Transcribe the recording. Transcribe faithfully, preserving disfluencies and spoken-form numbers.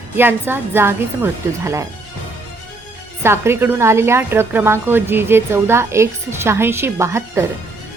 यांचा जागीच मृत्यू झालाय. साक्रीकडून आलेल्या ट्रक क्रमांक जी जे चौदा एक्स शहाऐंशी बहात्तर.